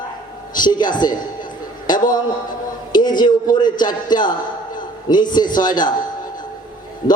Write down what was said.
শিখ আছে, এবং এই যে উপরে 4টা নিচে 6টা।